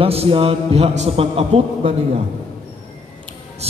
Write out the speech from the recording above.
Siya diha sa pag-apot na niya.